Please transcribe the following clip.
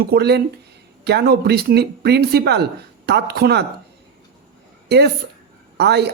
করলেন? কেন প্রিন্সিপাল তৎক্ষণাৎ SI?